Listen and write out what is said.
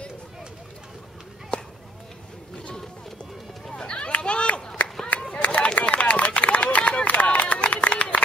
Go foul. Make sure you go foul.